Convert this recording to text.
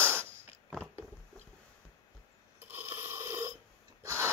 (no speech)